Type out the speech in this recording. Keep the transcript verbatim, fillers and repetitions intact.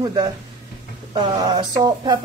With the uh, salt, pepper.